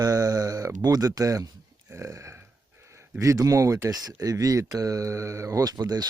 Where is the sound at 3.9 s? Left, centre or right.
Right.